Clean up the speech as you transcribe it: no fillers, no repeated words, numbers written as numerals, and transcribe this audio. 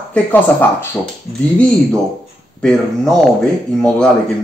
Che cosa faccio? Divido per 9 in modo tale che